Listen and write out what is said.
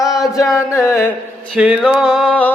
জানে ছিল।